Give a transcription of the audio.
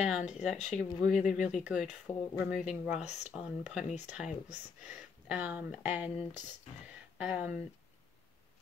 Found is actually really, really good for removing rust on ponies' tails. And